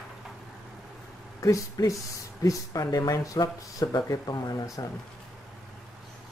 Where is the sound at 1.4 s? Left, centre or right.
Left.